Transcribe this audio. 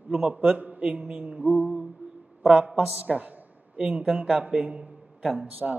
Lumebet ing Minggu Prapaskah ingkang kaping gangsal.